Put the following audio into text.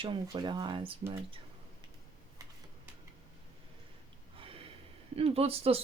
Чому полягає смерть? Ну, тут